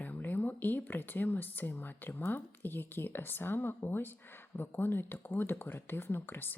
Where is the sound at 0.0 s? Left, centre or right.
Left.